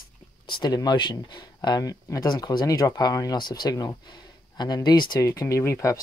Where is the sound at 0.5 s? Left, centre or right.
Left.